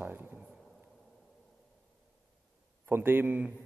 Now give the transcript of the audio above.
Heiligen. Von dem